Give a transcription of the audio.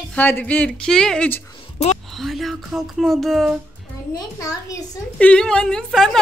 Hadi 1, 2, 3. Hala kalkmadı. Anne ne yapıyorsun? İyiyim annem, sen ne